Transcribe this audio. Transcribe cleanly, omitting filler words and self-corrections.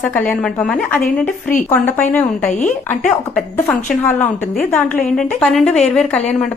కళ్యాణ మండపం అని. అదేంటంటే ఫ్రీ, కొండపైనే ఉంటాయి. అంటే ఒక పెద్ద ఫంక్షన్ హాల్ లా ఉంటుంది. దాంట్లో ఏంటంటే 12 వేర్వేరు కళ్యాణ మండపాలు.